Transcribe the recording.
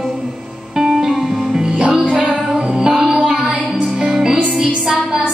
We uncurl and unwind when we sleep side by